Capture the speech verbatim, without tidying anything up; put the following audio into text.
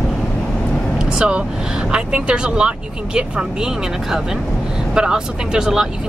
So I think there's a lot you can get from being in a coven, but I also think there's a lot you can